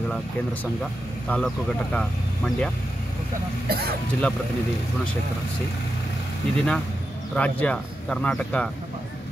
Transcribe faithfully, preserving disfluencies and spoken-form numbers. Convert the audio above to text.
ಕೇಂದ್ರ ಸಂಘ, ತಾಲೂಕು ಘಟಕ ಮಂಡ್ಯ, ಜಿಲ್ಲಾ ಪ್ರತಿನಿಧಿ ಗುಣಶೇಖರ ಸಿ. ಈ ದಿನ ರಾಜ್ಯ ಕರ್ನಾಟಕ.